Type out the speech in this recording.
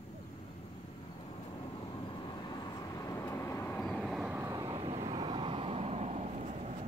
(no speech)